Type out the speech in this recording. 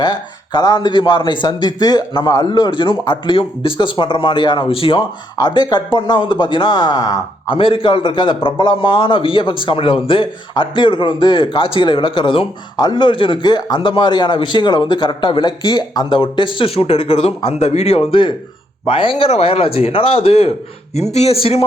கலாநிதி மாறனை சந்தித்து நம்ம அல்லு அர்ஜுனும் அட்லியும் டிஸ்கஸ் பண்ணுற மாதிரியான விஷயம். அப்படியே கட் பண்ணால் வந்து பார்த்தீங்கன்னா அமெரிக்காவில் இருக்க அந்த பிரபலமான விஎஃப்எக்ஸ் கம்பெனியில் வந்து அட்லி அவர்கள் வந்து காட்சிகளை விளக்குறதும், அல்லு அர்ஜுனுக்கு அந்த மாதிரியான விஷயங்களை வந்து கரெக்டாக விளக்கி அந்த ஒரு டெஸ்ட் ஷூட் எடுக்கிறதும், அந்த வீடியோ வந்து பயங்கர வைரலாச்சு. என்னடா அது இந்திய சினிமா.